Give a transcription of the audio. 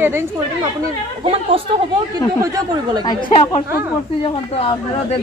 Arrange কৰি দিম। আপুনি অকণমান কষ্ট হ'ব, কিন্তু সহ্য কৰিব লাগিব। আচ্ছা, কষ্ট করছি যখন তো আপনারা।